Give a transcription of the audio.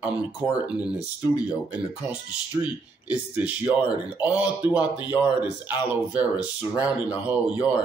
I'm recording in the studio, and across the street, it's this yard, and all throughout the yard is aloe vera surrounding the whole yard.